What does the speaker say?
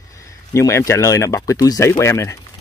Nhưng mà em trả lời là bọc cái túi giấy của em này này.